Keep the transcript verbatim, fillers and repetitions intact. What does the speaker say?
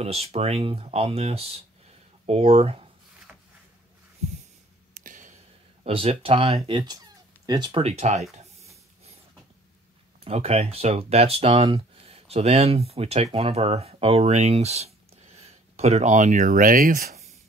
A spring on this or a zip tie, it's it's pretty tight. Okay, so that's done. So then we take one of our O-rings, put it on your Rave.